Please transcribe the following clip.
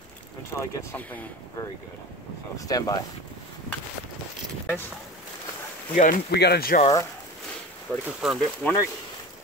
Until I get something very good. So stand by. Guys, we got a jar. Already confirmed it. Wonder.